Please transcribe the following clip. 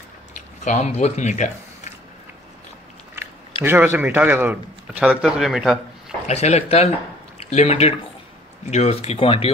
काम बहुत मीठा है। यूशा वैसे मीठा कैसा अच्छा लगता है तुझे? मीठा अच्छा लगता है, लिमिटेड जो उसकी क्वांटिटी।